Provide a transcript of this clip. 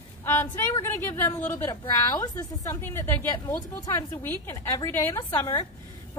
Today we're going to give them a little bit of browse. This is something that they get multiple times a week and every day in the summer.